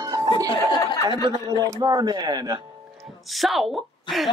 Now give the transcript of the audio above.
And with a little merman. So.